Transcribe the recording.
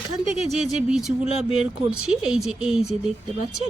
এখান থেকে যে যে বীজগুলো বের করছি, এই যে দেখতে পাচ্ছেন,